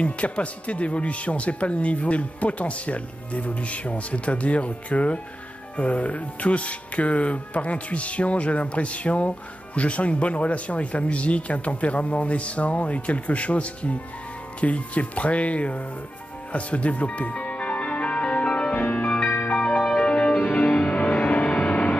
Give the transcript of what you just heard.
Une capacité d'évolution, c'est pas le niveau, c'est le potentiel d'évolution. C'est-à-dire que tout ce que, par intuition, j'ai l'impression, où je sens une bonne relation avec la musique, un tempérament naissant et quelque chose qui est prêt à se développer.